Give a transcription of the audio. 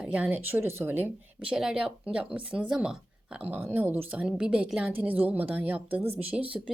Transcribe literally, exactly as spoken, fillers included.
Yani şöyle söyleyeyim, bir şeyler yap, yapmışsınız ama ama ne olursa hani bir beklentiniz olmadan yaptığınız bir şeyin sürpriz.